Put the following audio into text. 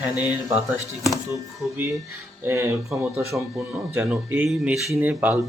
ফ্যানের বাতাসটি কিন্তু খুবই ক্ষমতা সম্পন্ন, যেন এই মেশিনে বাল্ব।